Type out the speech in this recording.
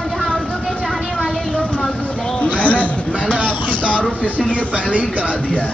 जहाँ उर्दू के चाहने वाले लोग मौजूद हैं। मैंने आपकी तारुफ इसीलिए पहले ही करा दिया है।